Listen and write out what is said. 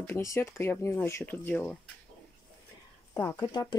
Бы не сетка, я бы не знаю, что тут делала. Так, это.